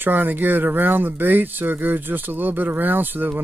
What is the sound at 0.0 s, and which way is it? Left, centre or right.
Speech, right.